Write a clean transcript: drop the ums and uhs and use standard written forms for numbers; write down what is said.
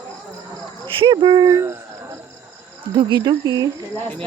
Shiver. Dugi-dugi.